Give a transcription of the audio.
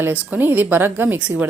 వేసుకొని ఇది బరగ్గా మిక్సీ.